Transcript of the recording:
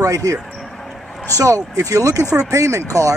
Right here. So if you're looking for a payment card,